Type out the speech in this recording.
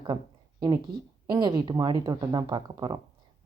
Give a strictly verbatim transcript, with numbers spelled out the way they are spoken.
வணக்கம். இன்றைக்கி எங்கள் வீட்டு மாடி தோட்டம் தான் பார்க்க போகிறோம்.